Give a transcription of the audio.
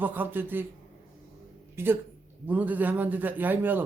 Bakalım dedi. Bir de bunu dedi hemen dedi yaymayalım.